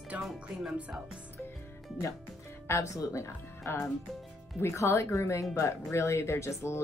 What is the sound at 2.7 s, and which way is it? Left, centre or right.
Speech, left.